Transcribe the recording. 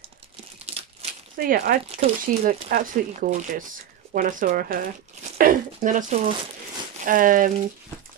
So yeah, I thought she looked absolutely gorgeous when I saw her. And then I saw